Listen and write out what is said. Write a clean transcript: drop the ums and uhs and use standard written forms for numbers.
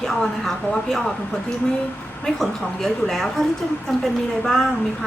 พี่ออนะคะ เพราะว่าพี่ออเป็นคนที่ไม่ขนของเยอะอยู่แล้ว ถ้าที่จำเป็นมีอะไรบ้างมีพา